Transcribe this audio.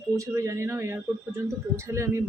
পৌঁছাবে জানি না, এয়ারপোর্ট পর্যন্ত পৌঁছালে আমি।